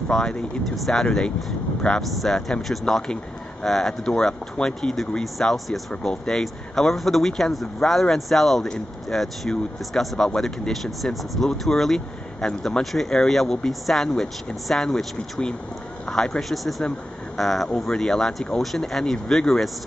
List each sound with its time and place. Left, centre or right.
0.1 s speech: centre